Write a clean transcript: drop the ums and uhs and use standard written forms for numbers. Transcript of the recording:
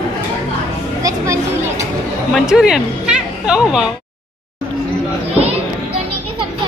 Veg Manchurian. Manchurian? Oh wow. ये दुनिया की सबसे।